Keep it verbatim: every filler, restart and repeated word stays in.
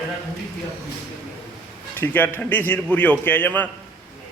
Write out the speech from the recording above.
ٹھیک ہے، ٹھنڈی سیل پوری اوکے ہے جما۔